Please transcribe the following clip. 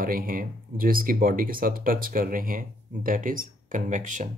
रहे हैं, जो इसकी बॉडी के साथ टच कर रहे हैं, that is convection.